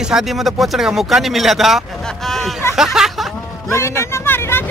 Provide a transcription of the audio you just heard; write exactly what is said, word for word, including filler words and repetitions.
शादी में तो पहुंचने का मौका नहीं मिला था, लेकिन।